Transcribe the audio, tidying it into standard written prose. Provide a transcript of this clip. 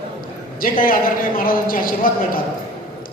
जे काही आदरणीय महाराजांचे आशीर्वाद मिळतात.